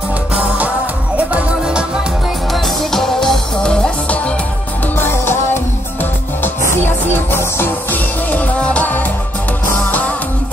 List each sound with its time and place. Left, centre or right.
1.3 s music: centre
2.5 s music: centre
4.9 s music: left
6.6 s music: left
7.9 s music: left